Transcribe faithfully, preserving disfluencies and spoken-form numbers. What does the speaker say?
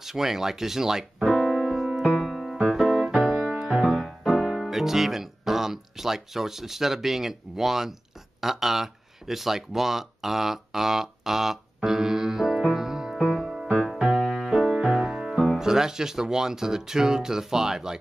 Swing, like isn't like it's even. Um, it's like, so it's instead of being in one, uh uh, it's like one, uh, uh, uh, mm. So that's just the one to the two to the five, like.